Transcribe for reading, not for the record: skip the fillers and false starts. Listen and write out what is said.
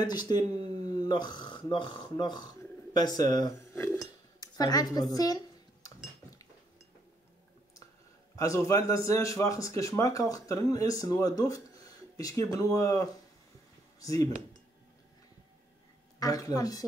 Hätte ich den noch besser. Von 1 bis 10? Also weil das sehr schwaches Geschmack auch drin ist, nur Duft, ich gebe nur 7. 8 von 10.